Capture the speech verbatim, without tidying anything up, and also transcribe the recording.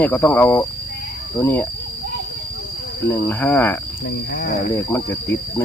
นี่ก็ต้องเอาตัวนี้หนึ่งห้า หนึ่งห้า เลขมันจะติด